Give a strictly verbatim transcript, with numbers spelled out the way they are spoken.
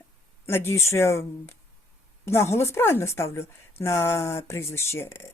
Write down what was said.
Надіюсь, що я наголос правильно ставлю на прізвище.